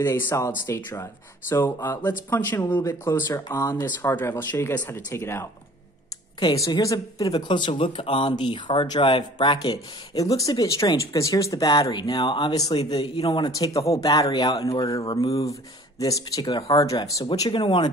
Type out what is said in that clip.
With a solid state drive. So let's punch in a little bit closer on this hard drive. I'll show you guys how to take it out. Okay, so here's a bit of a closer look on the hard drive bracket. It looks a bit strange because here's the battery. Now, obviously, you don't want to take the whole battery out in order to remove this particular hard drive. So what you're going to want to